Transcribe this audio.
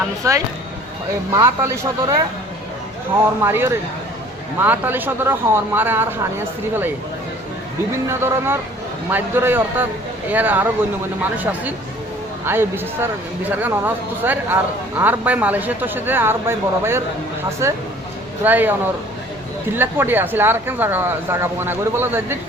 চাই, এই মাতালি সদরে হঁঅর মারিয়রে, মাতালি সদরে হঁঅর মারে আঁর হানিয়া ছিঁড়ি ফেলাইয়ে। বিভিন্ন ধরনর মাইরধর, অর্থাৎ এর আরো গণ্যমান্য মানুষ আছিল। আঁই এই বিচারগান অনত্তু চাইর। আর আঁর ভাই মালয়েশিয়াত আইস্যে দে, আঁর ভাই বড় ভাইয়র হাছে প্রায় অনর 3 লাখ টিয়া আছিল, আর এক্কান জাগা বগানা গরিবল্লা যাইদ্দে।